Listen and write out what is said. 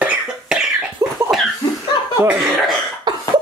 Sorry.